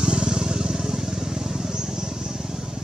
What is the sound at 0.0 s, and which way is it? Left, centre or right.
Vehicle, right.